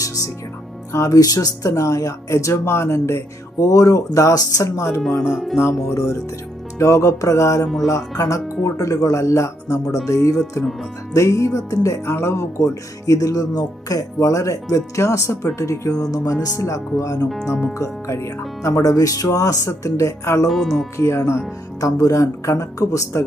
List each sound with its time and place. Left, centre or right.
0.9 s speech: left
16.6 s speech: left
17.2 s speech: centre
17.7 s speech: left
20.5 s speech: centre
21.0 s speech: left
21.8 s speech: left